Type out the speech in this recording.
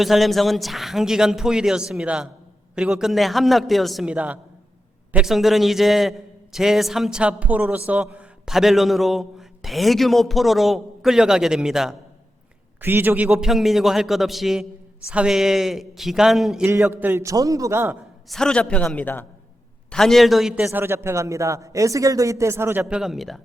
예루살렘 성은 장기간 포위되었습니다. 그리고 끝내 함락되었습니다. 백성들은 이제 제3차 포로로서 바벨론으로 대규모 포로로 끌려가게 됩니다. 귀족이고 평민이고 할 것 없이 사회의 기관 인력들 전부가 사로잡혀갑니다. 다니엘도 이때 사로잡혀갑니다. 에스겔도 이때 사로잡혀갑니다.